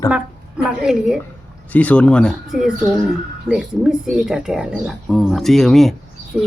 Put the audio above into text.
มักอีหลี 40 งวดเนี่ย 40 นี่เลขสิมี 4 แท้ๆ เลยล่ะ 4 ก็มี 4